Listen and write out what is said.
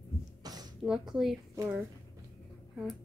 Luckily for her.